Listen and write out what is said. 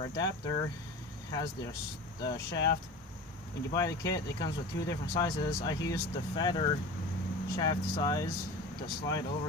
Adapter has the shaft. When you buy the kit, it comes with two different sizes. I used the fatter shaft size to slide over.